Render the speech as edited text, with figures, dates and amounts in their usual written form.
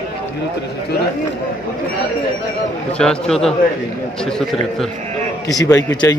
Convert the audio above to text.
0314 50 14 673। किसी भाई को चाहिए।